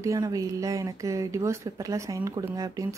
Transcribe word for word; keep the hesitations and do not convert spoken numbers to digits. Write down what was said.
தகுதியானவ இல்லை, எனக்கு டிவோர்ஸ் பேப்பரில் சைன் கொடுங்க அப்படின்னு.